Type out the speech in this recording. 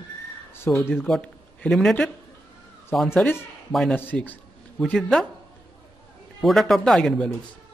So this got eliminated. So answer is minus 6, which is the product of the eigenvalues.